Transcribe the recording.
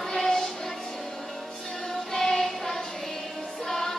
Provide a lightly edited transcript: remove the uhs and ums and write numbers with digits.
Wish for two to make our dreams come.